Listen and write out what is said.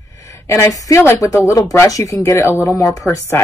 And I feel like with the little brush, you can get it a little more precise.